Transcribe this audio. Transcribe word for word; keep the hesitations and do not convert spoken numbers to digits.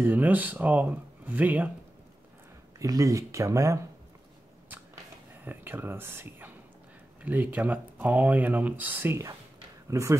Sinus av V är lika med, jag kallar den C, är lika med A genom C. Och nu får vi